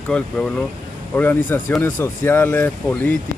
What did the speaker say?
Del pueblo, organizaciones sociales, políticas.